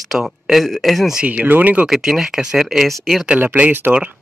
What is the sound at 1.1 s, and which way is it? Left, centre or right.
Speech, centre.